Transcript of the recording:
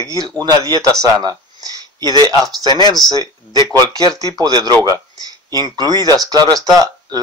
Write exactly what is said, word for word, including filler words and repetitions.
Seguir una dieta sana y de abstenerse de cualquier tipo de droga, incluidas, claro está,